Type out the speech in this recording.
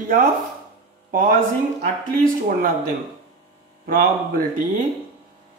Of passing at least one of them. Probability.